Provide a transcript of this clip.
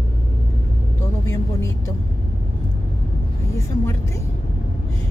Todo bien bonito. ¿Ahí esa muerte?